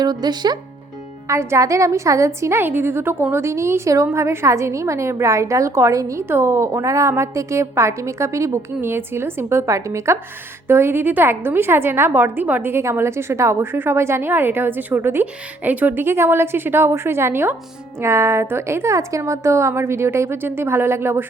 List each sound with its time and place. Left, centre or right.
0.0 s speech: right
1.3 s a woman's voice: right
10.7 s a woman's voice: right
12.7 s a woman's voice: right